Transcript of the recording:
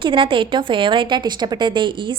ഇതിനകത്ത് ഏറ്റവും ഫേവറേറ്റ് ആയിട്ട് ഇഷ്ടപ്പെട്ടത് ഈ